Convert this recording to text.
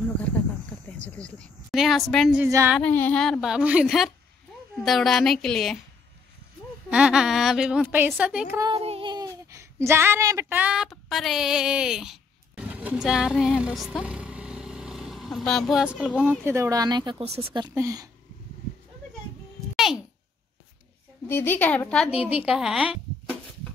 हम लोग घर का काम करते हैं जल्दी जल्दी। मेरे हस्बैंड जी जा रहे हैं और बाबू इधर दौड़ाने के लिए। हाँ, अभी बहुत पैसा देख रहा है। जा रहे हैं बेटा, पप्पा रे जा रहे हैं दोस्तों। बाबू आजकल बहुत ही दौड़ाने का कोशिश करते हैं। नहीं, दीदी का है बेटा, दीदी का है।